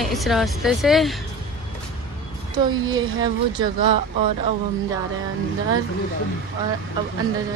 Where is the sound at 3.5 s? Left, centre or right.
Centre.